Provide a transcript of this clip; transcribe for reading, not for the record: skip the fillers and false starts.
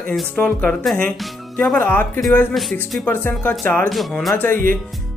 Install करते हैं तो यहाँ पर आपके डिवाइस में 60% का चार्ज होना चाहिए।